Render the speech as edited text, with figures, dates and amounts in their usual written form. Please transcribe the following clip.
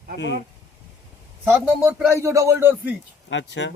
7 নম্বর প্রাইজও double door fridge. আচ্ছা।